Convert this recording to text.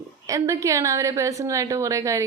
എന്തൊക്കെയാണ് അവരെ പേഴ്സണലായിട്ട് കുറേ കാര്യങ്ങൾ.